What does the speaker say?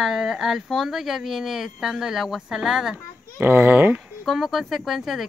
Al fondo ya viene estando el agua salada. Ajá. Como consecuencia de